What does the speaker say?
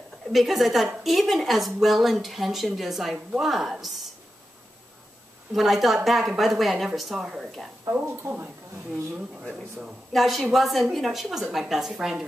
Because I thought, even as well-intentioned as I was, when I thought back, and by the way, I never saw her again. Oh my gosh. Mm-hmm. Rightly so. Now, she wasn't, you know, she wasn't my best friend.